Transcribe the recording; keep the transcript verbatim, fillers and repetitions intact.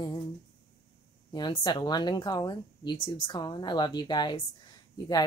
You know, instead of London calling, YouTube's calling. I love you guys. You guys.